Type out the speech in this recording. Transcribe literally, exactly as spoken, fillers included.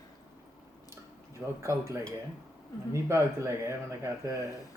Moet je wel koud leggen, hè? Maar niet buiten leggen, hè, want dan gaat de.